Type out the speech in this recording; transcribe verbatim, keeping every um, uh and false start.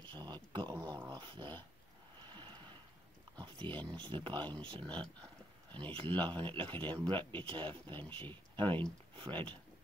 So I got them all off there. Off the ends, the bones and that. And he's loving it. Look at him, rep your turf, Benchy. I mean, Fred.